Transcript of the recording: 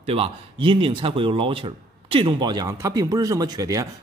对吧？一定才会有老气儿。这种包浆它并不是什么缺点。